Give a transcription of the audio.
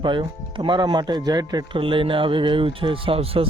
ભાઈઓ, તમારા માટે જય ટ્રેક્ટર લઈને આવી ગયું છે સાવ સસ્તા.